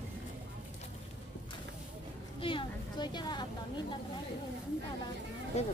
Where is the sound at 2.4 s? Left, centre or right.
Left.